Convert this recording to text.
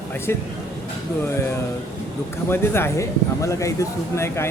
असेच दुःखामध्येच आहे. आम्हाला काही इथे सुख नाही, काय.